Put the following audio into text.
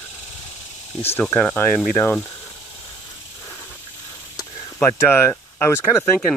He's still kind of eyeing me down. But I was kind of thinking